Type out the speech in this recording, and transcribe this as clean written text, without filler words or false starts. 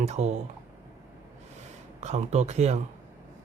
โทร ของตัวเครื่อง